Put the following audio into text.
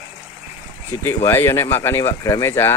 Sithik wae ya nek makan iwak grame, Cah.